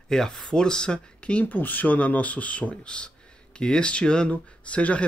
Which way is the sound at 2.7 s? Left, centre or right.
Left.